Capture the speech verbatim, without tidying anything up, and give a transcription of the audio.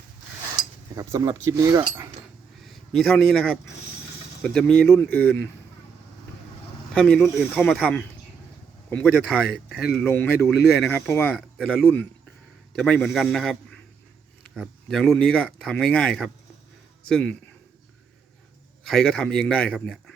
นะครับสำหรับคลิปนี้ก็ มีเท่านี้นะครับ ส่วนจะมีรุ่นอื่น ถ้ามีรุ่นอื่นเข้ามาทำ ผมก็จะถ่ายให้ลงให้ดูเรื่อยๆนะครับ เพราะว่าแต่ละรุ่น จะไม่เหมือนกันนะครับ ครับ อย่างรุ่นนี้ก็ทำง่ายๆครับ ซึ่ง ใครก็ทำเองได้ครับเนี่ย